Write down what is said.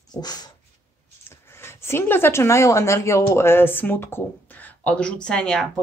Uff. Single zaczynają energią smutku, odrzucenia,